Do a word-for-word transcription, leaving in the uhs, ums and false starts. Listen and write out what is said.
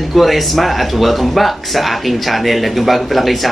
Cuaresma at welcome back sa aking channel. At kung bago pa lang kayo sa